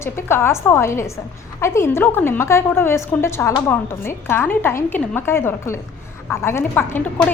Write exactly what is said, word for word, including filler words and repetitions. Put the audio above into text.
చెప్పి కాస్త ఆయిల్ వేసాను. అయితే ఇందులో ఒక నిమ్మకాయ కూడా వేసుకుంటే చాలా బాగుంటుంది, కానీ టైంకి నిమ్మకాయ దొరకలేదు. అలాగని పక్కింటికి కూడా.